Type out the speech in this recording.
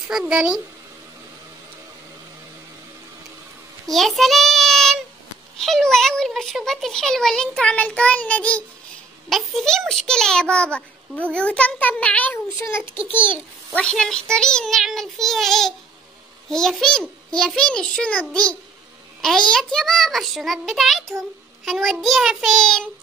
اتفضلي. يا سلام، حلوة قوي المشروبات الحلوة اللي انتوا عملتوها لنا دي. بس في مشكلة يا بابا، بوجي وطمطم معاهم شنط كتير وإحنا محتارين نعمل فيها إيه. هي فين الشنط دي؟ اهيت يا بابا الشنط بتاعتهم، هنوديها فين؟